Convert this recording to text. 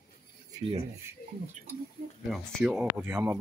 4. Ja, 4 Euro. Die haben aber.